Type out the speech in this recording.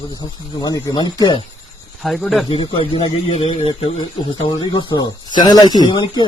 মানিককে হাইকোর্টের যিনি কয়েকদিন আগে ইয়ে একটা উপস্থাপনা করছো চ্যানেল আইসি। মানিককে।